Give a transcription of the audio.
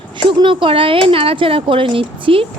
শুকনো কড়াইয়ে নাড়াচাড়া করে নিচ্ছি।